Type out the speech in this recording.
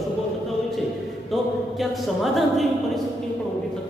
ઊભો થતા હોય છે, તો ક્યાંક સમાધાન જેવી પરિસ્થિતિ પણ ઊભી થતી.